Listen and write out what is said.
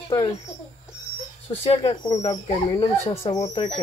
Water. Sosyal ka kong dab kay minom siya sa water kay.